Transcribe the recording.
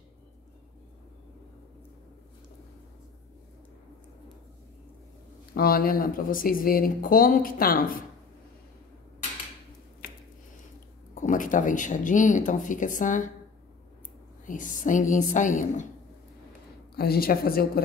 Olha lá, pra vocês verem como que tava. Como aqui tava inchadinho, então fica esse sanguinho saindo. Agora a gente vai fazer o coração.